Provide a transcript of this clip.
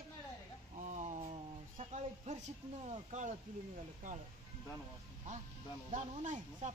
सकाळी फरशीतनं काळं पिलू निघालं, काळं. दानव. हा. दानव. दानव नाही, साप.